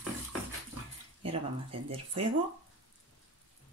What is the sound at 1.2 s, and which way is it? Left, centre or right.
Speech, centre.